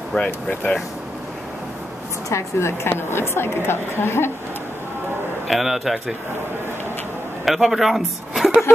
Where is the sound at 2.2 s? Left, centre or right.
Left.